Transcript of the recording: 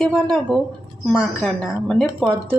বানাবো মাখানা, মানে পদ্ম।